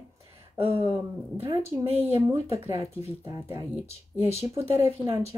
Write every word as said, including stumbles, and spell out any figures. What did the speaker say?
Dragii mei, e multă creativitate aici. E și putere financiară.